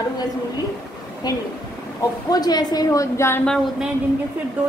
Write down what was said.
अजूली, हिरनी। और कुछ ऐसे जानवर होते हैं जिनके सिर्फ दो।